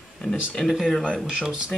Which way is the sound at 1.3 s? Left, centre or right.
Centre.